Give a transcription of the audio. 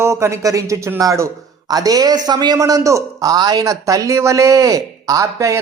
కనికరించుచున్నాడు. అదే సమయమునందు ఆయన తల్లి వలె ఆప్యాయత.